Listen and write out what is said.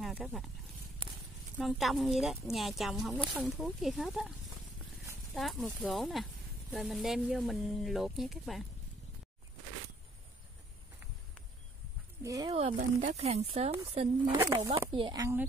Các bạn. Non trong gì đó, nhà chồng không có phân thuốc gì hết á. Đó, một gỗ nè. Rồi mình đem vô mình luộc nha các bạn. Ghé qua bên đất hàng xóm xin mớ đậu bắp về ăn nữa.